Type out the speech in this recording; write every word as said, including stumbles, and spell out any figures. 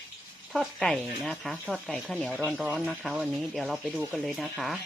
ทอดไก่นะคะ ทอดไก่ข้าวเหนียวร้อนๆนะคะ วันนี้เดี๋ยวเราไปดูกันเลยนะคะ